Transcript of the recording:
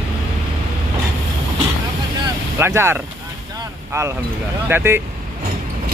Lancar. Alhamdulillah. Hati.